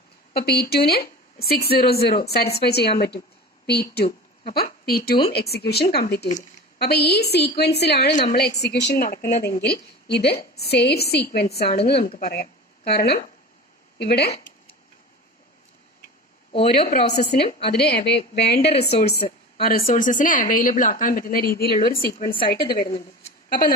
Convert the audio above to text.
അപ്പൊ P2-ന് 600 സാറ്റിസ്ഫൈ ചെയ്യാൻ പറ്റും P2. അപ്പൊ P2-ഉം എക്സിക്യൂഷൻ കംപ്ലീറ്റ് ചെയ്തു. അപ്പൊ ഈ സീക്വൻസിലാണ് നമ്മൾ എക്സിക്യൂഷൻ നടക്കുന്നതെങ്കിൽ ഇത് സേഫ് സീക്വൻസ് ആണെന്ന് നമുക്ക് പറയാം. കാരണം ഇവിടെ ഓരോ പ്രോസസ്സിനും അതിന് വേണ്ട റിസോഴ്സ്, ആ റിസോഴ്സസിനെ അവൈലബിൾ ആക്കാൻ പറ്റുന്ന രീതിയിലുള്ള ഒരു സീക്വൻസ് ആയിട്ട് ഇത് വരുന്നുണ്ട്. അപ്പൊ